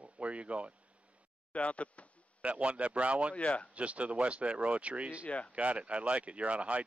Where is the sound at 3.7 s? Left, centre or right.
Right.